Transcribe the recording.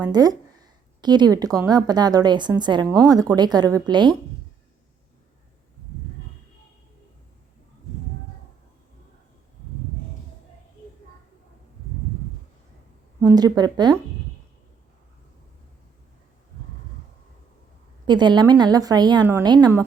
வந்து கீறி விட்டுக்கோங்க. அப்போ தான் அதோட எசன்ஸ் இறங்கும். அது கூட கருவேப்பிலை, முந்திரி பருப்பு, இது எல்லாமே நல்லா ஃப்ரை ஆனோடனே நம்ம